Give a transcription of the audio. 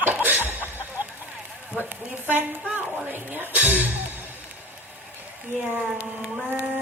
มีแฟนเปล่าอะไรอย่างเงี้ย ยังไม่